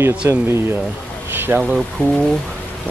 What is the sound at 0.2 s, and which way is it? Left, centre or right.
Speech, right.